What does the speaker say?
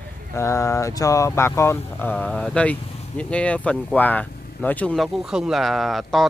cho bà con ở đây những cái phần quà. Nói chung nó cũng không là to.